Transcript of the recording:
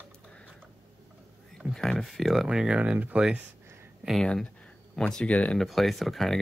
You can kind of feel it when you're going into place, and once you get it into place, it'll kind of